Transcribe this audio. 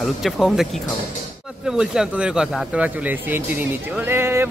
আলুর চপ খাবো না কি খাবো? মাত্র বলছিলাম তোদের কথা, তোরা চলে এসে এন্ট্রি নিয়ে নিচ্ছে। ওরে।